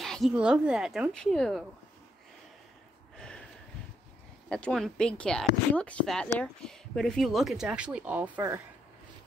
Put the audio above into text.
You love that, don't you? That's one big cat. He looks fat there, but if you look, it's actually all fur.